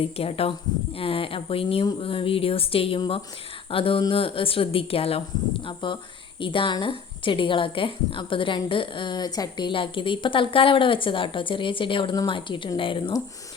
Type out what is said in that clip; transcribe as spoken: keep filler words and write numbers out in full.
കേട്ടോ. അപ്പോൾ ഇനിയും വീഡിയോസ് ചെയ്യുമ്പോൾ അതൊന്ന് ശ്രദ്ധിക്കാമല്ലോ. അപ്പോൾ ഇതാണ് ചെടികളൊക്കെ. അപ്പോൾ ഇത് രണ്ട് ചട്ടിയിലാക്കിയത് ഇപ്പോൾ തൽക്കാലം അവിടെ വെച്ചതാട്ടോ. ചെറിയ ചെടി അവിടെ നിന്ന് മാറ്റിയിട്ടുണ്ടായിരുന്നു.